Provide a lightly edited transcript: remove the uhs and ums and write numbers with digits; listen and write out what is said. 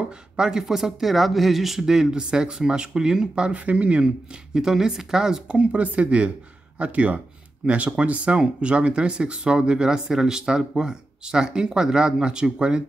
Para que fosse alterado o registro dele do sexo masculino para o feminino. Então, nesse caso, como proceder? Aqui, ó. Nesta condição, o jovem transexual deverá ser alistado por estar enquadrado no artigo